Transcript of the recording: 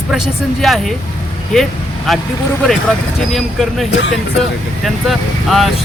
प्रशासन जे आहे हे अगदी बरोबर आहे. ट्रॅफिकचे नियम करणं हे त्यांचं त्यांचं.